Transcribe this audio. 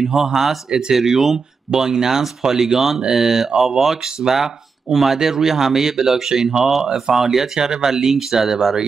ها هست، اتریوم، بایننس، پالیگان، آواکس و اومده روی همه بلاکچین ها فعالیت کرده و لینک زده برای.